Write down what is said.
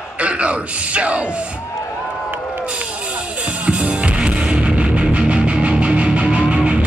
Inner self.